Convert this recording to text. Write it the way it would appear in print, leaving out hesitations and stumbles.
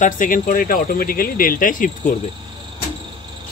7-8 second পরে এটা automatically ডেল্টায় shift করবে।